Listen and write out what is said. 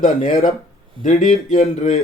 நேரம் திடீர் என்று.